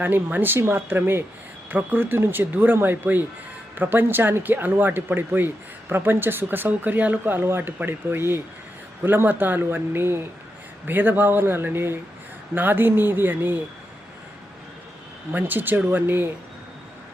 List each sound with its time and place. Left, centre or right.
0.0 s speech: right
15.3 s speech: right